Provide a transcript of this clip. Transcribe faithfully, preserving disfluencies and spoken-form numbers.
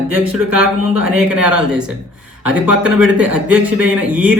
అధ్యక్షుడు కాకముందు అనేక నేరాలు చేశాడు. అది పక్కన పెడితే అధ్యక్షుడైన ఈ.